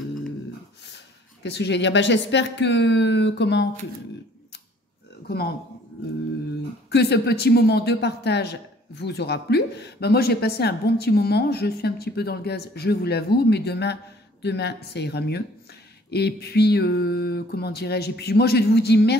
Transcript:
Qu'est-ce que j'allais dire? Bah, j'espère que ce petit moment de partage vous aura plu. Bah, moi, j'ai passé un bon petit moment. Je suis un petit peu dans le gaz, je vous l'avoue, mais demain, ça ira mieux. Et puis, comment dirais-je? Et puis, moi, je vous dis merci.